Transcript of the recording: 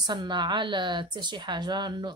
مصنعه لا حتى شي حاجة.